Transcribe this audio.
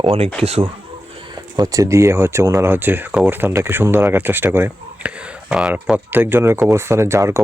অনেক কিছু হচ্ছে দিয়ে হচ্ছে ওনারা হচ্ছে কবরস্থানটাকে সুন্দর রাখার চেষ্টা করে। আর প্রত্যেকজনের কবরস্থানে যার।